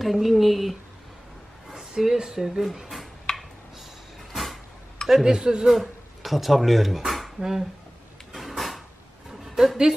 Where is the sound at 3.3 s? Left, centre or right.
Centre.